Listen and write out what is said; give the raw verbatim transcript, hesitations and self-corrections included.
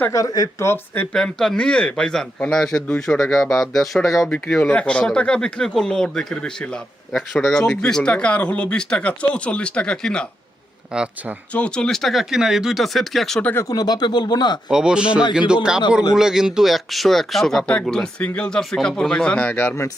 টাকার এই টপস, এই প্যান্টটা নিয়ে ভাইজান অনায়াসে দুইশো টাকা বা দেড়শো টাকাও বিক্রি হলো করা যাবে। একশো টাকা বিক্রি করলো অর্ধেকের বেশি লাভ। একশো টাকা বিক্রি করলে চব্বিশ টাকা আর হলো বিশ টাকা, চৌচল্লিশ টাকা কিনা। আচ্ছা, চৌচল্লিশ টাকা কিনা। এই দুইটা সেট কি একশো টাকা কোনো বাপে বলবো না? অবশ্যই, কিন্তু কাপড়গুলো কিন্তু একশো একশো কাপড়গুলো সিঙ্গেল জার্সি কাপড় ভাইজান। হ্যাঁ, গার্মেন্টস।